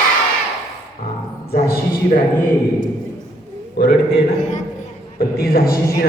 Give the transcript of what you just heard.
हा, झाशीची राणी आहे, ओरडते ना, पण ती झाशीची.